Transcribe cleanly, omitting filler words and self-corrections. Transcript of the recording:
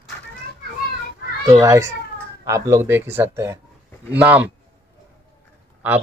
तो गाइस आप लोग देख ही सकते हैं नाम। आप।